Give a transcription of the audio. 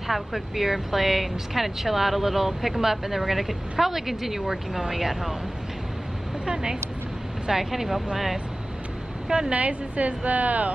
Have a quick beer and play and just kind of chill out a little, pick them up, and then we're gonna probably continue working when we get home. Look how nice this is. Sorry, I can't even open my eyes. Look how nice this is though.